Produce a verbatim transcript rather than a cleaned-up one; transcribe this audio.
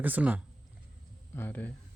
কিছু না। আরে।